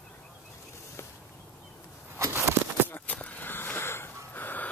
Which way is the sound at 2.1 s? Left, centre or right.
Right.